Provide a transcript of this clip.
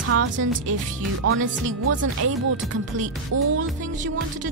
Disheartened if you honestly wasn't able to complete all the things you wanted to